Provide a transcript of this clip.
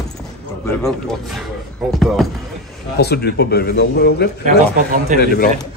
Børven. Passer du på Børven, Aldri? Jeg passer på at han teller Veldig bra.